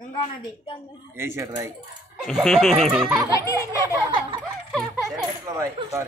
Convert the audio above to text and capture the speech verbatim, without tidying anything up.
గంగా నది. వేసాడు రాయి. చీకట్లో రాయి, సారీ.